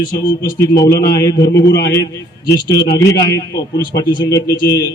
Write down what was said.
सर्व उपस्थित मौलाना आहेत, धर्मगुरू आहेत, ज्येष्ठ नागरिक आहेत, पोलीस पाटील संघटनेचे.